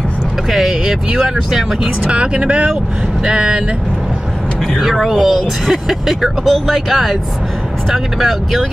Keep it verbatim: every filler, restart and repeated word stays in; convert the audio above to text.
Okay, if you understand what he's talking about, then you're, you're old. You're old like us. He's talking about Gilligan.